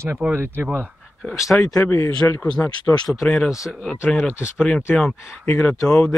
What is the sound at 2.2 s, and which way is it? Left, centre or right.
Speech, left.